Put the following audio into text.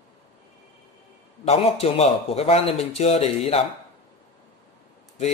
Đóng hoặc chiều mở của cái van này mình chưa để ý lắm. Vì